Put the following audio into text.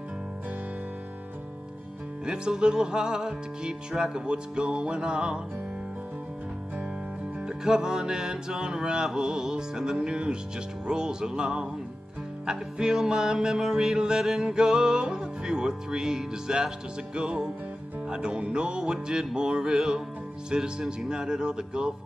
And it's a little hard to keep track of what's going on. The covenant unravels and the news just rolls along. I could feel my memory letting go a few or three disasters ago. I don't know what did more ill, Citizens United or the Gulf.